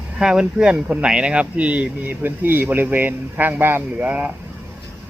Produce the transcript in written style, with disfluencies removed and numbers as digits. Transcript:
ถ้าเพื่อนๆคนไหนนะครับ ที่มีพื้นที่บริเวณข้างบ้านเหลือ